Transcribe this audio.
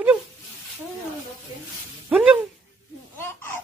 안녕. 안녕.